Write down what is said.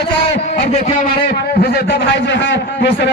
और देखिए हमारे विजेता भाई जो है।